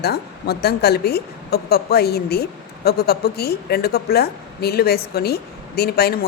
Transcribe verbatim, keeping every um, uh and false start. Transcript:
మొత్తం కలిపి ఒక కప్పు అయ్యింది. ఒక కప్పుకి రెండు కప్పుల నీళ్లు వేసుకొని దీనిపైన.